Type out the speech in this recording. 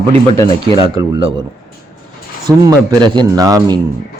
அப்படிப்பட்ட நக்கீராக்கள் உள்ள வரும். சும்மா பிறகு நாமின்.